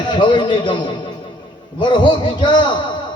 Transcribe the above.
સવાઈ નહીં જમો. વરહો બીજા.